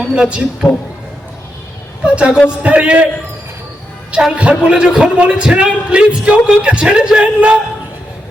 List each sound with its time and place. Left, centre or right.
0.0 s a man's voice: centre
2.0 s a man's voice: centre
4.1 s a man's voice: centre